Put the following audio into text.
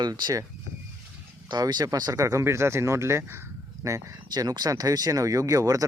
છે. તો આ વિશે પણ સરકાર ગંભીરતાથી નોંધ લે ને જે નુકસાન થયું છે એનું યોગ્ય વળતર.